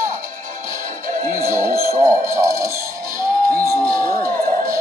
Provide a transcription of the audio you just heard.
Diesel saw Thomas. Diesel heard Thomas.